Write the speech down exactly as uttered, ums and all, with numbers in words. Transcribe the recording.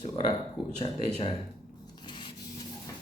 สุระภุชเตชา